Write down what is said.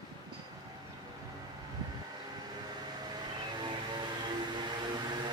(no speech)